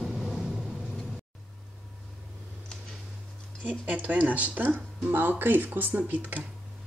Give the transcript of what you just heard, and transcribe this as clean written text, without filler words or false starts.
И ето е нашата малка и вкусна питка.